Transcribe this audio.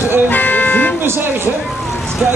Een groene zegen.